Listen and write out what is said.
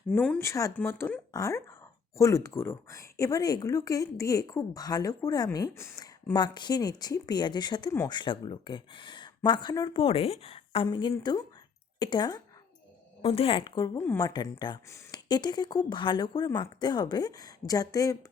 নুন স্বাদ মতন আর হলুদ গুঁড়ো। এবারে এগুলোকে দিয়ে খুব ভালো করে আমি মাখিয়ে নিচ্ছি পেঁয়াজের সাথে মশলাগুলোকে। মাখানোর পরে আমি কিন্তু এটা মধ্যে অ্যাড করব মাটনটা। এটাকে খুব ভালো করে মাখতে হবে যাতে।